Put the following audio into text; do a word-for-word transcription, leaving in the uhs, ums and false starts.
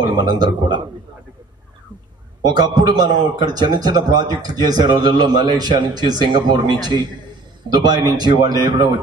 మనందరం కూడా. ఒకప్పుడు మనం ఇక్కడ చిన్న చిన్న ప్రాజెక్టులు చేసే రోజుల్లో మలేషియా నుంచి, సింగపూర్ నుంచి, దుబాయ్ నుంచి వాళ్ళు ఏమైనా.